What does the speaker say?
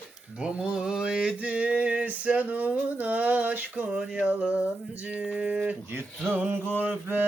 Bu muydu senin aşkın yalancı? Gittin gurbet.